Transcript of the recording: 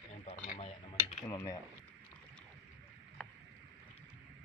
Ayan, para mamaya naman. Yung mamaya.